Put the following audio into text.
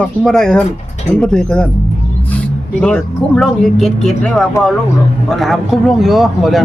มันบ่ได้ท่านมันบ่ถือกันท่าน ทีนี้ก็คุ้มลงอยู่เก็ดเก็ดเลยว่าบ่เอาลงหรอกบ่ ถามคุ้มลงอยู่บ่เรื่อง